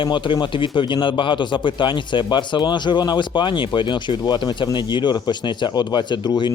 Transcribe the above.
Отримати відповіді на багато запитань. Це Барселона — Жирона в Іспанії. Поєдинок, що відбуватиметься в неділю, розпочнеться о 22.